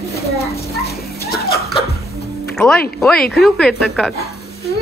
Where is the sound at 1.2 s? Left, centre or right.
Left.